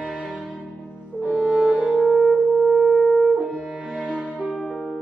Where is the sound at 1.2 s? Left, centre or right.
Right.